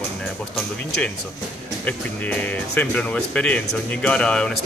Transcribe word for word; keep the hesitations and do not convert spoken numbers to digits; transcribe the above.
Portando Vincenzo, e quindi sempre nuove esperienze, ogni gara è un'esperienza.